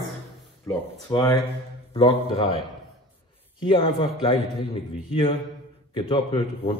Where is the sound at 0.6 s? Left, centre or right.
Centre.